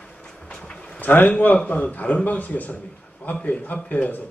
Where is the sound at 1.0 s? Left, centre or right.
Left.